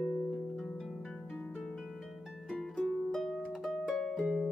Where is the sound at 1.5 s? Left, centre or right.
Centre.